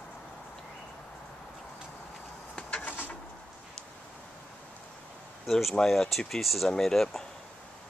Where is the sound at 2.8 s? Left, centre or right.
Left.